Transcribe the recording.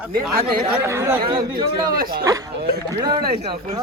అదే.